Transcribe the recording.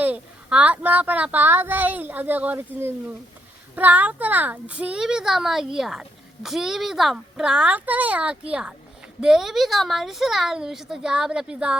ആത്മാർപ്പണ പാതയിൽ അദ്ദേഹം ഉറച്ചു നിന്നു. പ്രാർത്ഥന ജീവിതമാക്കിയാൽ, ജീവിതം പ്രാർത്ഥനയാക്കിയാൽ ദൈവിക മനുഷ്യനായിരുന്നു വിശുദ്ധ ചാവറ പിതാവ്.